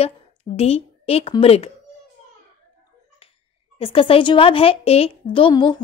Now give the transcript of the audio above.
D एक मृग। इसका सही जवाब है ए दो मुंह।